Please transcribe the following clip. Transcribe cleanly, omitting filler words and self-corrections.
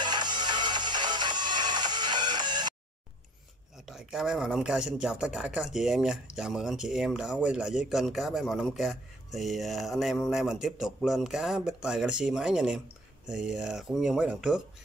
Trại cá bé màu 5K xin chào tất cả các anh chị em nha. Chào mừng anh chị em đã quay lại với kênh cá bé màu 5K. Thì anh em hôm nay mình tiếp tục lên cá beta Galaxy máy nha anh em. Thì cũng như mấy lần trước.